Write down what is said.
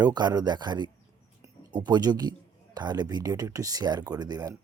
কারো দেখার উপযোগী, তাহলে ভিডিওটি একটু শেয়ার করে দেবেন।